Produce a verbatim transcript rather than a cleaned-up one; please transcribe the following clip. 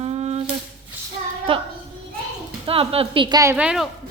ต้อง ต้องเอาปีกไก่ไปลูก.